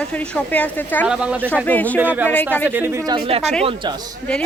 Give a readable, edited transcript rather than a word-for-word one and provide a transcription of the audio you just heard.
সরাসরি শপে আসতে চান, সারা বাংলাদেশে একদম হোম শপে এসেও আপনারা এই ডেলিভারি ব্যবস্থা আছে। ডেলিভারি চার্জ হলো কালেকশনগুলো নিতে পারেন। 150।